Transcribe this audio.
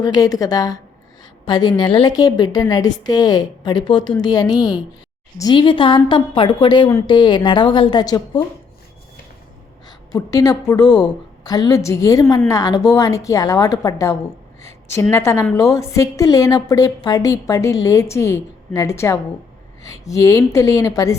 చూడలేదు కదా. 10 నెలలకే బిడ్డ నడిస్తే పడిపోతుంది అని జీవితాంతం పడుకొడే ఉంటే నడవగలదా చెప్పు? పుట్టినప్పుడు కళ్ళు జిగేరుమన్న అనుభవానికి అలవాటు పడ్డావు. చిన్నతనంలో శక్తి లేనప్పుడే పడి పడి లేచి నడిచావు. ఏం తెలియని పరిస్థితి.